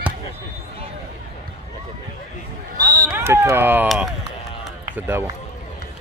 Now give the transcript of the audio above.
Good call. It's a double.